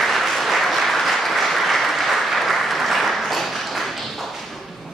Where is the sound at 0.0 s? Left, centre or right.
Centre.